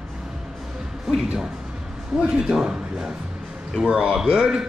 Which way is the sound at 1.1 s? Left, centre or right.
Centre.